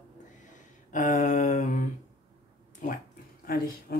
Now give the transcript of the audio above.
Ouais, allez, on